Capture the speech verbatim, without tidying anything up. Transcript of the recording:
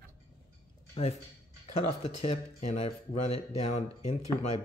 I've cut off the tip and I've run it down in through my